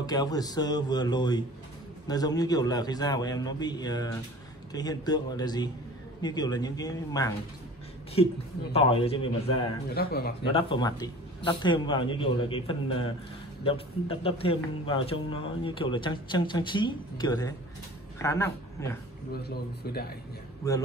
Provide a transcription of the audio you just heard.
Kéo vừa sơ vừa lồi, nó giống như kiểu là cái da của em nó bị cái hiện tượng gọi là gì, như kiểu là những cái mảng thịt tỏi ở trên bề mặt da, đắp vào mặt, nó đắp vào mặt ý. Đắp thêm vào như kiểu là cái phần đắp thêm vào trông nó như kiểu là trang trí kiểu thế, khá nặng nhỉ. Vừa lồi vừa đại nhỉ. Vừa.